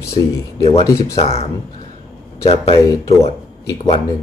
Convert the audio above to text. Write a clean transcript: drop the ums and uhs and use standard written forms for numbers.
14 เดี๋ยววันที่ 13 จะไปตรวจอีกวันหนึ่ง